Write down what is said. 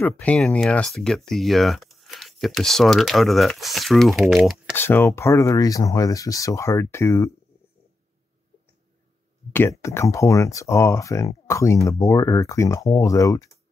A pain in the ass to get the solder out of that through hole. So part of the reason why this was so hard to get the components off and clean the board or clean the holes out.